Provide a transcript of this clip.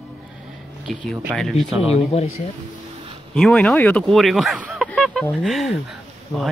के के हो पाइलट चलाउने? हिउँ होइन, यो त कोरेको।